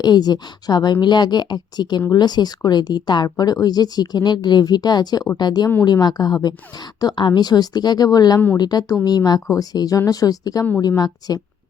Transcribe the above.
এই যে সবাই মিলে আগে এক চিকেনগুলো শেষ করে দিই, তারপরে ওই যে চিকেনের গ্রেভিটা আছে ওটা দিয়ে মুড়ি মাখা হবে। তো আমি স্বস্তিকাকে বললাম মুড়িটা তুমিই মাখো, সেই জন্য স্বস্তিকা মুড়ি মাখছে।